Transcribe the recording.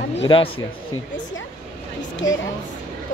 Gracias, sí. Decía Quisqueras.